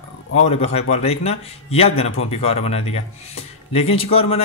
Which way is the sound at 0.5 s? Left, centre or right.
Centre.